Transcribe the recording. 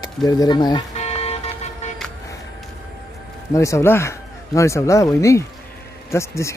धेरै धेरै माया। नरिसाउला नरिसाउला बहिनी, जस्ट।